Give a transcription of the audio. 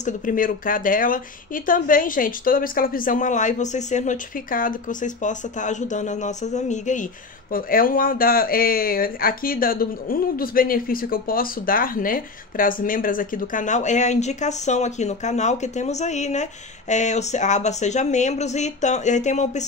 Do primeiro K dela. E também, gente, toda vez que ela fizer uma live, vocês ser notificado, que vocês possam estar ajudando as nossas amigas aí. É uma da, é, aqui da, do, um dos benefícios que eu posso dar, né, para as membros aqui do canal, é a indicação aqui no canal que temos aí, né, a aba Seja Membros, e tem uma opção.